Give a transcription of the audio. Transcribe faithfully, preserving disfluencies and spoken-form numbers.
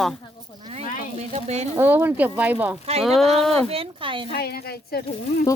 ไม่ของเบนก็เบน เออคนเก็บไว้บ่ ไข่ เอ นะก็เอาเลย อ เบนไข่นะ ไข่นะไก่เสื้อถุง